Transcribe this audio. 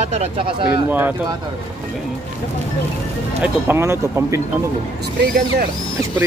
Water at saka sa Clean water. Dirty water. Ayan. Ay, ito, pang ano to, pampin, ano to? Spray gun, sir. Spray.